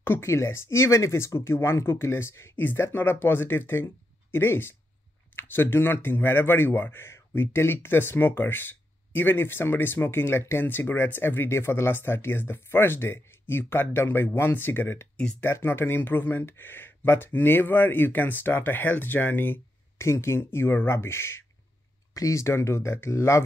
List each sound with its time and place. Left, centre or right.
0.0 s speech: left
2.5 s speech: left
22.1 s speech: left